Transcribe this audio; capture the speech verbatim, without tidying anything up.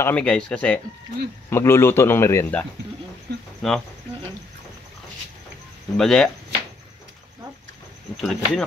Kami guys kasi magluluto ng merienda. No? Mm-mm. Bale. Tuloy kasi.